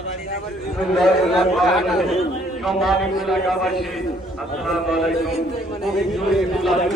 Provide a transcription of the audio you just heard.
সম্মানিত এলাকাবাসী, আসসালামু আলাইকুম। পবিত্র ঈদুল।